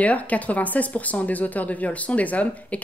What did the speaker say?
D'ailleurs, 96% des auteurs de viols sont des hommes et